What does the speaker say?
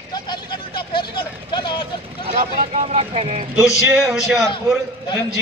Dushya Hoshiarpur Ranjit.